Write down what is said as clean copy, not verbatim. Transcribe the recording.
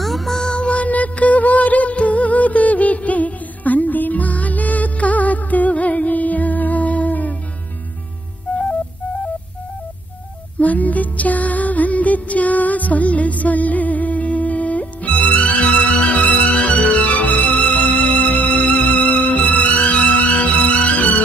மாமா உனக்கு ஒரு தூது விட்டேன் அந்தி மாலை காத்து வழியா. வந்துச்சா வந்துச்சா சொல்லு சொல்லு.